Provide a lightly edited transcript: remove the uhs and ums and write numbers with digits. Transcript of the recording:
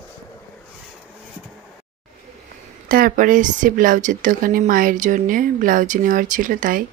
তারপরে এসেছি ব্লাউজের দোকানে, মায়ের জন্যে ব্লাউজ নেওয়ার ছিল তাই।